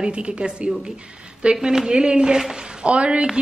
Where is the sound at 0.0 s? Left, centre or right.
Right.